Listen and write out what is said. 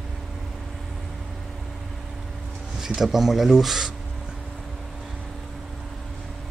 Si tapamos la luz.